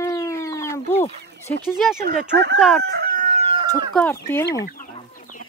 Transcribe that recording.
Bu 8 yaşında çok kart. Çok kart değil mi?